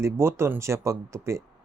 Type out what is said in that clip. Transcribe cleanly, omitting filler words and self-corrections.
Libuton siya pagtupi.